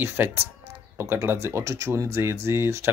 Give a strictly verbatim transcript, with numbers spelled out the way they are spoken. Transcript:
Effects, u katela dzi auto tune dzedzi.